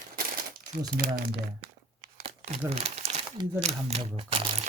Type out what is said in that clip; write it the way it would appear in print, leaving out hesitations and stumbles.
주워서 넣으라는데 이거를 한번 넣어볼까.